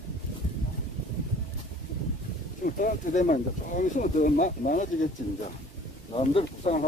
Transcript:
지금 다음 주 되면 이제 조금 있으면 더 많아지겠지, 이제. 나름대로 구상을.